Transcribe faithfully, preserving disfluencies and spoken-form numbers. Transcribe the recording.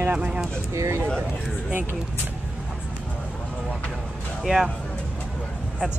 At my house. Here you go. Thank you. Yeah. That's